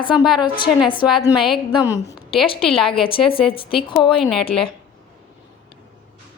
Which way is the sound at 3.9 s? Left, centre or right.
Centre.